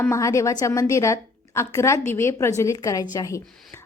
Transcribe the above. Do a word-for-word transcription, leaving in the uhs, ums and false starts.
महादेवाच्या मंदिरात अकरा दिवे प्रज्वलित करायचे आहे.